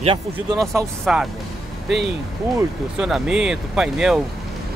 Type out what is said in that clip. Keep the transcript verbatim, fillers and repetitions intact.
Já fugiu da nossa alçada. Tem curto, acionamento, painel.